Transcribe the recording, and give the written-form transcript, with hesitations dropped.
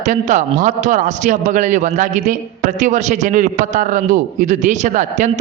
ಅತ್ಯಂತ ಮಹತ್ವ ರಾಷ್ಟ್ರೀಯ ಹಬ್ಬಗಳಲ್ಲಿ ಒಂದಾಗಿದೆ. ಪ್ರತಿ ವರ್ಷ ಜನವರಿ 26ರಂದು ಇದು ದೇಶದ ಅತ್ಯಂತ.